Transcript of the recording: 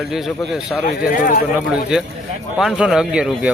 જોઈ શકો છો, સારું છે, થોડુંક નબળું છે. 511 રૂપિયા.